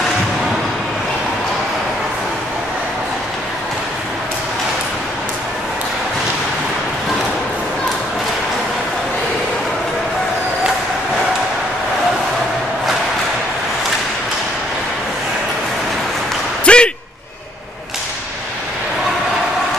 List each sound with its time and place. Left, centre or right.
16.6 s slam: centre